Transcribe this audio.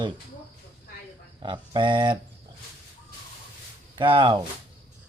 8 9